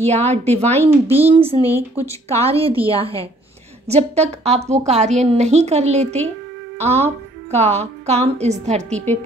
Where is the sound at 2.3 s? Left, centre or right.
Right.